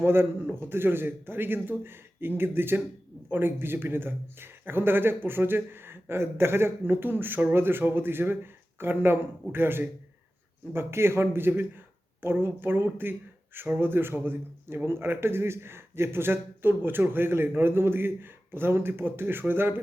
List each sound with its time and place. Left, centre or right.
0.0 s a man's voice: right